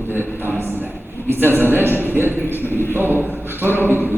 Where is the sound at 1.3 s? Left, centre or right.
Right.